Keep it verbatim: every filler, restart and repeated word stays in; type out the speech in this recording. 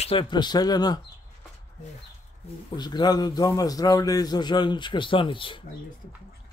Pošta je preseljena u zgradu Doma zdravlja iza železničke stanice. A jeste pošta.